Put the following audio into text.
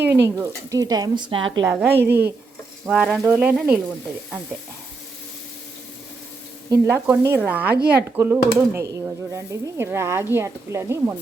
Evening tea time snack లాగా ఇది వారం రోజులైనా నిలువ ఉంటుంది అంతే. ఇందులో కొన్ని రాగి అటుకులు కూడా ఉన్నాయి. ఇగో చూడండి, ఇవి రాగి అటుకులని మొన్న.